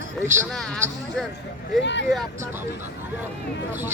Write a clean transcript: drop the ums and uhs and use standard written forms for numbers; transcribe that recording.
এইখানে আসছেন, এই যে আপনার।